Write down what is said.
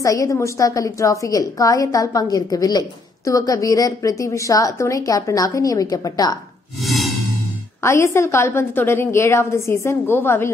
சையது முஷ்டாக் அலி டிராபியில் காயத்தால் பங்கேற்கவில்லை. துவக்க வீரர் பிருத்திவி ஷா துணை கேப்டனாக நியமிக்கப்பட்டார். ISL கால்பந்து தொடரின் 7வது சீசன் கோவாவில்.